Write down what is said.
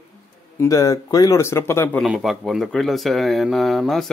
இந்த கோயிலோட சிறப்பை தான் இப்போ நம்ம பார்க்க போகிறோம். இந்த கோயிலோட என்னன்னா,